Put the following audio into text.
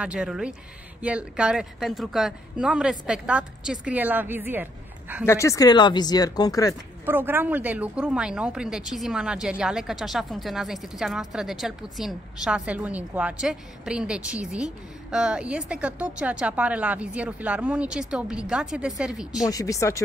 Managerului, el care, pentru că nu am respectat ce scrie la avizier. Dar ce scrie la avizier, concret? Programul de lucru mai nou, prin decizii manageriale, căci așa funcționează instituția noastră de cel puțin 6 luni încoace, prin decizii, este că tot ceea ce apare la avizierul filarmonic este obligație de servici. Bun, și vi s-a